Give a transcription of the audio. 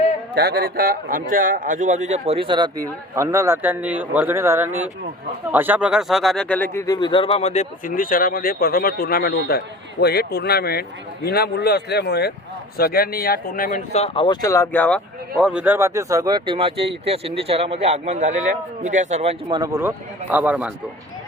त्याकरिता आमच्या आजूबाजूच्या परिसरातील अन्नदात्यांनी, वर्गणीदारांनी अशा प्रकारे सहकार्य केले की ते विदर्भामध्ये सिंदी शहरामध्ये प्रथमच टुर्नामेंट होत आहे व हे टुर्नामेंट विनामूल्य असल्यामुळे सगळ्यांनी या टुर्नामेंटचा अवश्य लाभ घ्यावा व विदर्भातील सर्व टीमाचे इथे सिंदी शहरामध्ये आगमन झालेले आहे. मी त्या सर्वांचे मनपूर्वक आभार मानतो.